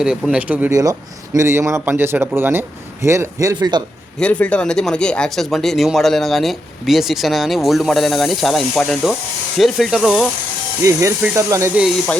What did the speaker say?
మీరు ఎప్పుడు నెక్స్ట్ వీడియోలో మీరు ఏమైనా పని చేసేటప్పుడు కానీ హెయిర్ ఫిల్టర్ అనేది మనకి యాక్సెస్ బండి న్యూ మోడల్ అయినా కానీ, BS6 అయినా కానీ, ఓల్డ్ మోడల్ అయినా కానీ చాలా important hair filter. ఈ హెయిర్ ఫిల్టర్లు అనేది ఈ పైప్.